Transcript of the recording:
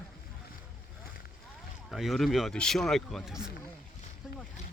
아, 여름에 와도 시원할 것 같아서.